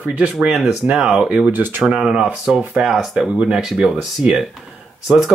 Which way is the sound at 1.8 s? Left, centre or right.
Centre.